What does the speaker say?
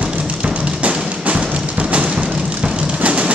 (no speech)